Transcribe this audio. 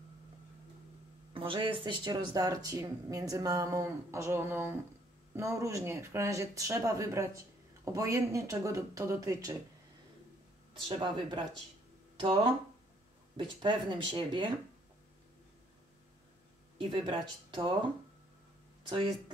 Może jesteście rozdarci między mamą a żoną. No różnie. W każdym razie trzeba wybrać, obojętnie czego to dotyczy. Trzeba wybrać to, być pewnym siebie i wybrać to, co jest.